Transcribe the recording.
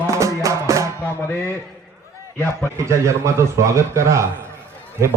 या महाराष्ट्रामध्ये या पतीच्या जन्माचं स्वागत करा. हे.